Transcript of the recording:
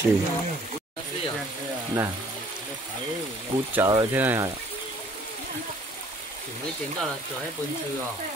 Nè, cú chợ thế này.